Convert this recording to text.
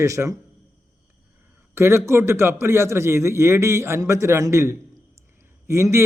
ശേഷം കിഴക്കോട്ട് കപ്പൽ യാത്ര ചെയ്ത് AD 52 India.